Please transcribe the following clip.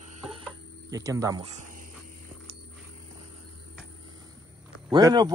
Y aquí andamos. Bueno,